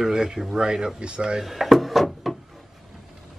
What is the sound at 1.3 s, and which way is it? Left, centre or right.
Drawer open or close, centre.